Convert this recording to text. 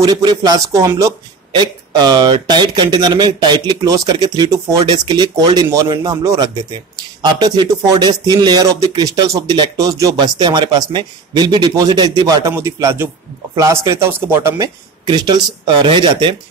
पूरे पूरे फ्लास्क को हम लोग एक टाइट कंटेनर में टाइटली क्लोज करके 3 to 4 days के लिए कोल्ड इन्वायरमेंट में हम लोग रख देते हैं। After 3 to 4 days thin layer of the crystals of the lactose जो बचते हैं हमारे पास में will be deposit at the bottom of the flask. जो फ्लास्क रहता है उसके बॉटम में क्रिस्टल्स रह जाते हैं।